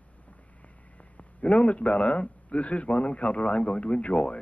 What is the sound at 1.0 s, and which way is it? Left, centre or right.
A man's voice, left.